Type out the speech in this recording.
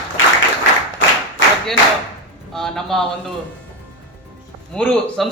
ಇವತ್ತೇನು ನಮ್ಮ ಒಂದು ಮೂರು ಸಂಸ್ಥೆ.